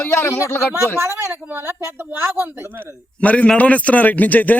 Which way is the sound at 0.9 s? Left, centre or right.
Right.